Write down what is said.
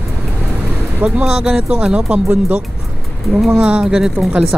Pag mga ganitong ano, pambundok, yung mga ganitong kalsada.